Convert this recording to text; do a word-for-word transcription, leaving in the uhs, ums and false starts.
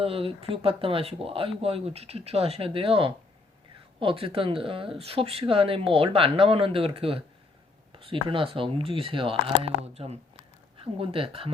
교육받다 마시고 아이고 아이고 쭈쭈쭈 하셔야 돼요. 어쨌든 어, 수업 시간에 뭐 얼마 안 남았는데 그렇게 벌써 일어나서 움직이세요. 아유, 좀 한 군데 가만.